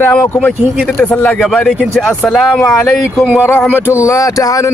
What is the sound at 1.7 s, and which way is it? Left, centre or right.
Speech, centre.